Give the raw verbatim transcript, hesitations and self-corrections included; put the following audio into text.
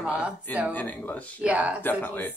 So, in, in English. Yeah, yeah, definitely. So.